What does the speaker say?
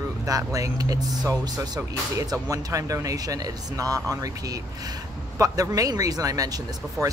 That link. It's so, so, so easy. It's a one-time donation. It is not on repeat. But the main reason I mentioned this before I